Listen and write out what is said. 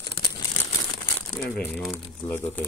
Wiem, no z Lego też.